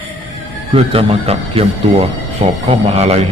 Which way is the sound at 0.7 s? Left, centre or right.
Right.